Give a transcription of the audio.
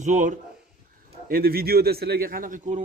Zo'r. Endi videoda sizlarga qanaqa ko'rinib.